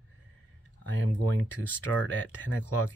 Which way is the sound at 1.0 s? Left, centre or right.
Left.